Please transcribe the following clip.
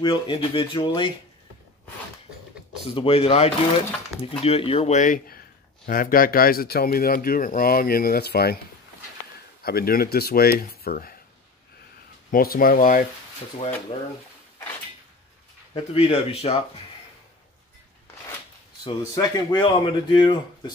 Wheel individually. This is the way that I do it. You can do it your way. I've got guys that tell me that I'm doing it wrong, and that's fine. I've been doing it this way for most of my life. That's the way I learned at the VW shop. So the second wheel I'm going to do the